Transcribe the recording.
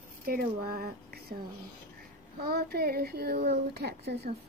Didn't work, so hope you will text us.